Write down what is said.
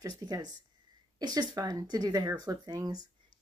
Just because it's just fun to do the hair flip things.